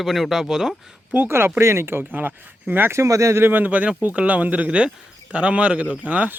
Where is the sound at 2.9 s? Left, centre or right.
Right.